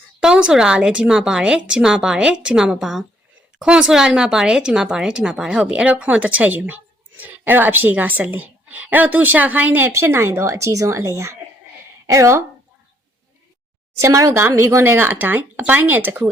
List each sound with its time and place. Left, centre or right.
0.2 s a woman's voice: centre; by 9.9 s right
9.9 s speech: right
14.0 s speech: right
14.3 s a woman's voice: right